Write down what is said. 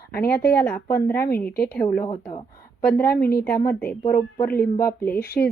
आणि आता याला 15 मिनिटे ठेवलं होतं. 15 मिनिटामध्ये बरोबर लिंब आपले.